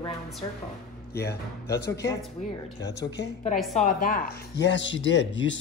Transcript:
Round circle. Yeah, that's okay. That's weird. That's okay. But I saw that. Yes, you did. You